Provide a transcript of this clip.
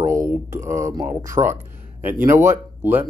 Old model truck. And you know what? Let